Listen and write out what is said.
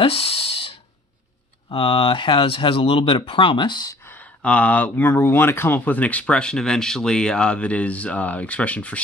This has a little bit of promise. Remember, we want to come up with an expression eventually that is expression for